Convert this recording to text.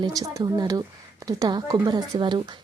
తెలియజేస్తూ ఉన్నారు. తర్వాత కుంభరాశి వారు.